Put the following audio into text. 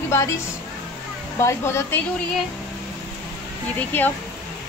बारिश बहुत ज़्यादा तेज हो रही है, ये देखिए आप।